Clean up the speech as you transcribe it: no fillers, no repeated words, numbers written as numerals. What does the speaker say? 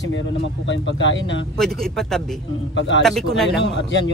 Meron naman po kayong pagkain na. Pwede ko ipatabi. Tabi ko na Pag-alis po kayo, lang. No? At yan.